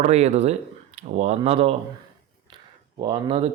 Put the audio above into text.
ചെയ്തത്. വന്നത്.